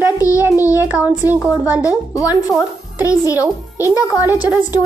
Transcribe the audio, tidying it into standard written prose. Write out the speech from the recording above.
TNEA counselling code வந்து 1430. இந்த காலேஜோட.